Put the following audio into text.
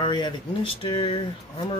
Ariadic Mister, Armor.